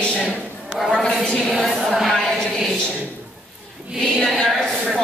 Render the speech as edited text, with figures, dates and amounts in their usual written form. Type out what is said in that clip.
Or continuance of my education. Being a nurse.